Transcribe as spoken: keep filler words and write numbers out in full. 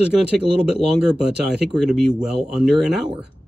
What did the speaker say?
It's gonna take a little bit longer, but I think we're gonna be well under an hour.